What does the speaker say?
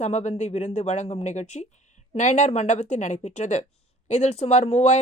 சமபந்தி விருந்து வழங்கும் நிகழ்ச்சி நயினார் மண்டபத்தில் நடைபெற்றது. இதில் சுமார் 3000.